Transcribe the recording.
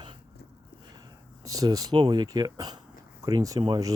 Це слово, яке українці майже.